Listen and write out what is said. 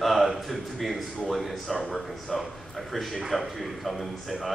To be in the school and start working. So I appreciate the opportunity to come in and say hi.